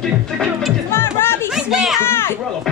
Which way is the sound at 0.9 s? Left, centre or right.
Left.